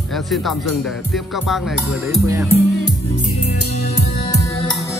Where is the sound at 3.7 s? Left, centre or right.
Left.